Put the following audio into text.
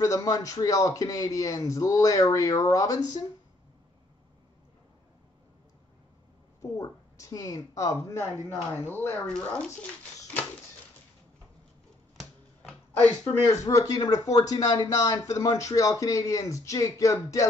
For the Montreal Canadiens, Larry Robinson. 14 of 99, Larry Robinson. Sweet. Ice Premier's rookie number to 1499 for the Montreal Canadiens, Jacob.